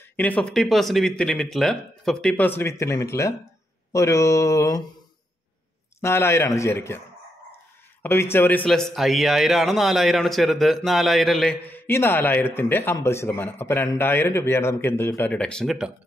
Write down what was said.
ഇനി 50% വിത്ത് ലിമിറ്റിൽ, 50% വിത്ത് ലിമിറ്റിൽ ഒരു 4000 ആണ് വിചാരിക്കുക. അപ്പോൾ which ever is less, 5000 ആണോ 4000 ആണോ ചെറുത്? 4000 അല്ലേ? ഈ 4000-ത്തിന്റെ 50%. അപ്പോൾ 2000 രൂപയാണ് നമുക്ക് എന്ത് കിട്ടുക? ഡിഡക്ഷൻ കിട്ടുക.